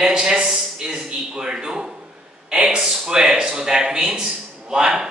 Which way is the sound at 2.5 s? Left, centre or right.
Centre.